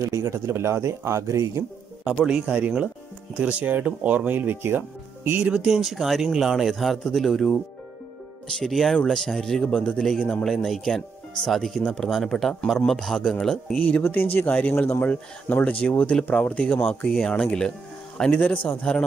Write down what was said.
ഈ ഘട്ടത്തിൽ വല്ലാതെ ആഗ്രഹിക്കും. അപ്പോൾ ഈ കാര്യങ്ങൾ തീർച്ചയായിട്ടും ഓർമ്മയിൽ വെക്കുക. ഈ 25 കാര്യങ്ങളാണ് യഥാർത്ഥത്തിൽ ഒരു ശരിയായുള്ള ശാരീരിക ബന്ധത്തിലേക്ക് നമ്മളെ നയിക്കാൻ സാധിക്കുന്ന പ്രധാനപ്പെട്ട മർമ്മഭാഗങ്ങൾ. ഈ 25 കാര്യങ്ങൾ നമ്മൾ നമ്മുടെ ജീവിതത്തിൽ പ്രാവർത്തികമാക്കുകയാണെങ്കിൽ അനിതര സാധാരണ.